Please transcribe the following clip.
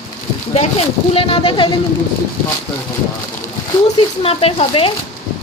দেখেন, খুলে না দেখাইলে কিন্তু। 26 মাপের হবে।